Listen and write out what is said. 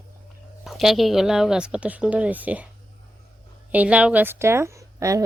কাকি গো লাউ গাছ কত সুন্দর হয়েছে। এই লাউ গাছটা আর।